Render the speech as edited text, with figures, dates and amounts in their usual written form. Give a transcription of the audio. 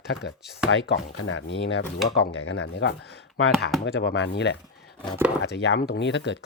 ถ้าเกิดไซส์กล่องขนาดนี้นะครับหรือว่ากล่องใหญ่ขนาดนี้ก็มาตรฐานมันก็จะประมาณนี้แหละนะครับอาจจะย้ำตรงนี้ถ้าเกิด